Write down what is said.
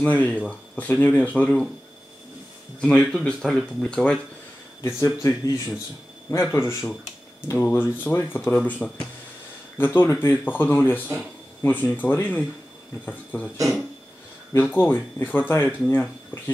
Навеяло. В последнее время смотрю, на ютубе стали публиковать рецепты яичницы. Ну, я тоже решил выложить свой, который обычно готовлю перед походом в лес. Очень калорийный, или как сказать, белковый, и хватает мне практически.